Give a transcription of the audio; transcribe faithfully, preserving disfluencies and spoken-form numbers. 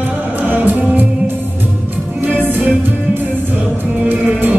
हूँ।